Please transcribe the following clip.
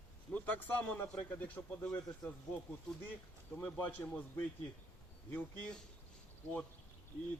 Ну, так само, наприклад, якщо подивитися з боку туди, то ми бачимо збиті гілки. От, і